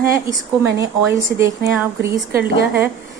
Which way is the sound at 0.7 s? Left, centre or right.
Centre.